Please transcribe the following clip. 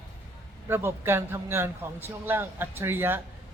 ระบบการทำงานของช่วงล่างอัจฉริยะ